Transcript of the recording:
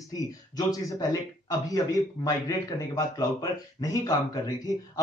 थी, जो चीजें पहले अभी अभी माइग्रेट करने के बाद क्लाउड पर नहीं काम कर रही थी,